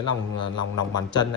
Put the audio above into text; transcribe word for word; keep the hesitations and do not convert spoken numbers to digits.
Lòng lòng lòng bàn chân.